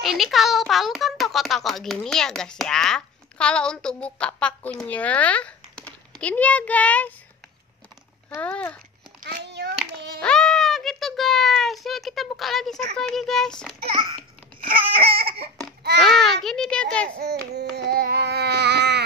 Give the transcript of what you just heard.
Ini kalau palu kan toko-toko gini ya guys ya. Kalau untuk buka pakunya gini ya guys. Gitu guys. Yuk kita buka lagi satu lagi guys. Gini dia guys.